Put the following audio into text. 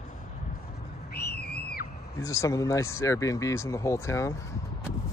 These are some of the nicest Airbnbs in the whole town.